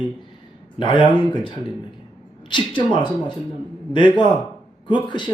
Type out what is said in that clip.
나양인 권찰님에게 직접 말씀하신다는 거예요. 내가 그 크신